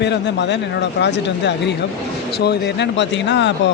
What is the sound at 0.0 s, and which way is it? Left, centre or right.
Speech, left.